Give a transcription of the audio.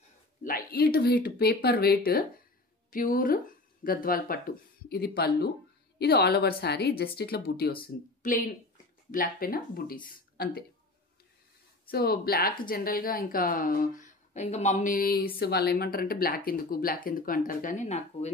Light weight, paper weight, pure Gadwal పట్టు. ఇది పళ్ళు, ఇది all over sari, just ఇట్లా బూటీ వస్తుంది, ప్లెయిన్ బ్లాక్ పైన బూటీస్ అంతే. సో బ్లాక్ జనరల్గా ఇంకా మమ్మీస్ వాళ్ళు ఏమంటారంటే బ్లాక్ ఎందుకు బ్లాక్ ఎందుకు అంటారు, కానీ నాకు.